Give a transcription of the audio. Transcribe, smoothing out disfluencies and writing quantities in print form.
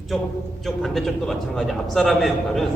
쪽 반대쪽도 마찬가지. 앞사람의 역할은.